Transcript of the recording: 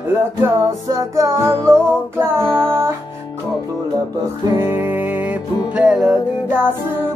လကစကလိုကလာ ခေါပလိုလပခေ ပူဖျဲးလၢဒုၣ်ဒါစု